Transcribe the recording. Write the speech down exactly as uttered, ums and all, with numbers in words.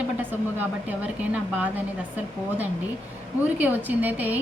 పడ్డ సొమ్ము కాబట్టి ఎవరికైనా బాధ అనేది అస్సలు పోదండి. ఊరికే వచ్చిందైతే.